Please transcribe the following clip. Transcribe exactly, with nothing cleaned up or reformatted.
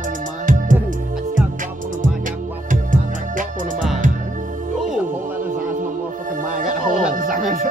On your mind. I just got guap on the mind, got guap on the mind. Got guap on the mind. Ooh. A whole lot of designs in my motherfucking mind. Got a whole lot of designs.